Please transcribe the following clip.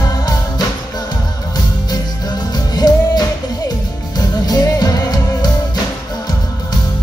Hey, hey, hey.